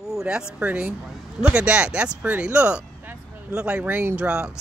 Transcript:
Ooh, that's pretty. Look at that. That's pretty. Look. It look like raindrops.